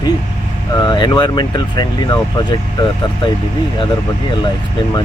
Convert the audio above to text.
Environmental friendly ನಾವು project ತರ್ತಾ ಇದ್ದೀವಿ. ಅದರ ಬಗ್ಗೆ ಎಲ್ಲ ಎಕ್ಸ್ಪ್ಲೇನ್.